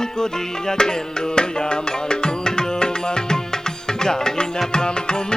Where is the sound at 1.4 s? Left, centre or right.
Left.